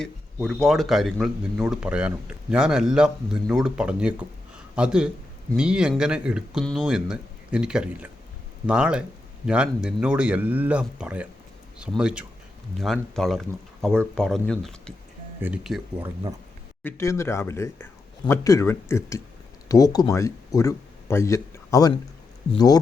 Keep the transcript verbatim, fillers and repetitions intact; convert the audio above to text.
ഒരുപാട് കാര്യങ്ങൾ നിന്നോട് പറയാനുണ്ട്. ഞാനെല്ലാം നിന്നോട് പറഞ്ഞേക്കും. അത് നീ എങ്ങനെ എടുക്കുന്നു എന്ന് എനിക്കറിയില്ല. നാളെ ഞാൻ നിന്നോട് എല്ലാം പറയാം. സമ്മതിച്ചോ? ഞാൻ തളർന്നു. അവൾ പറഞ്ഞു നിർത്തി. എനിക്ക് ഉറങ്ങണം. പിറ്റേന്ന് രാവിലെ മറ്റൊരുവൻ എത്തി. തോക്കുമായി ഒരു പയ്യൻ. അവൻ.